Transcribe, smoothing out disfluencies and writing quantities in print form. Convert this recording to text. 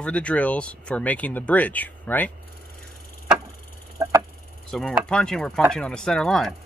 Over the drills for making the bridge, right? So when we're punching, we're punching on the center line.